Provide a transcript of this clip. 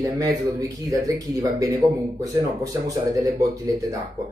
kg, da 2 kg, da 3 kg va bene comunque, se no possiamo usare delle bottigliette d'acqua.